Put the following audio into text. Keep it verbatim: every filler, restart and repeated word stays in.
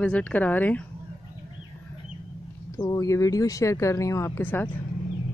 Visit करा रहे हैं, तो ये वीडियो शेयर कर रही हूँ आपके साथ।